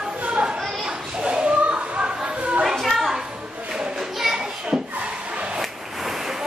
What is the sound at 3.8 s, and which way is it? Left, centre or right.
Children playing, centre.